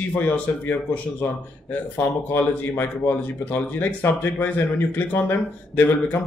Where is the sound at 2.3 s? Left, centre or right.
Left.